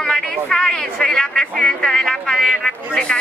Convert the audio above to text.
Marisa y soy la presidenta de la APA de República.